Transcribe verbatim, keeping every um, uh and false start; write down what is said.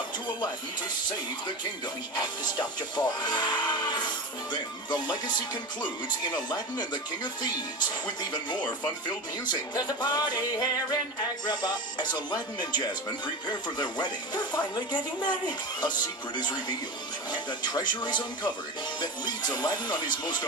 To Aladdin to save the kingdom. We have to stop Jafar. Then the legacy concludes in Aladdin and the King of Thieves with even more fun-filled music. There's a party here in Agrabah. As Aladdin and Jasmine prepare for their wedding, They're finally getting married. A secret is revealed and a treasure is uncovered that leads Aladdin on his most